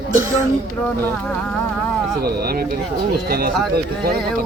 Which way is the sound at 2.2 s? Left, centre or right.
Right.